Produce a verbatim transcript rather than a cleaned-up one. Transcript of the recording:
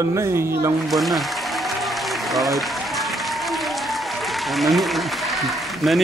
Na eh, ilang buwan na. Bakit? Ah, nani, nani.